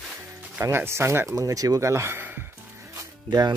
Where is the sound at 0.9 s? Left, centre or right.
Right.